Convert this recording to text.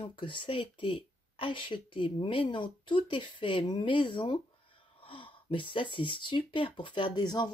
Que ça a été acheté, mais non, tout est fait maison. Mais ça, c'est super pour faire des enveloppes.